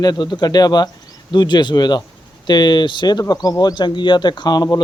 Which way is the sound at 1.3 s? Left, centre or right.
Left.